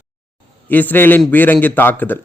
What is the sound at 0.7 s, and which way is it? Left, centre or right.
Speech, left.